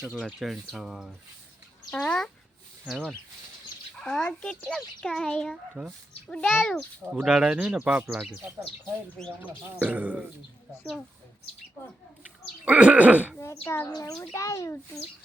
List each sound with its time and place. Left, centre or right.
0.0 s speech: centre
1.9 s a child's voice: centre
3.9 s a child's voice: centre
5.8 s speech: centre
6.4 s a child's voice: centre
7.1 s speech: centre
8.1 s speech: centre
9.2 s speech: centre
9.7 s speech: centre
12.6 s speech: centre
13.4 s speech: left
13.9 s a child's voice: left